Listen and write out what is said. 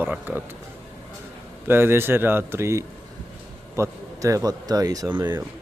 വബറകാതുഹു. ഇപ്പം ഏകദേശം രാത്രി 10:10 സമയം.